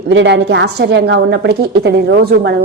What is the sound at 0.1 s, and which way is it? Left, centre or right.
A woman's voice, right.